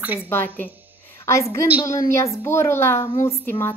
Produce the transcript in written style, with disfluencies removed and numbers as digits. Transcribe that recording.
Se-s bate. Azi gândul îmi ia zborul la mult stimat.